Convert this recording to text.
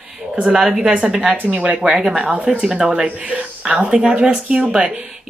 Because a lot of you guys have been asking me like where I get my outfits, even though like I don't think I dress cute, but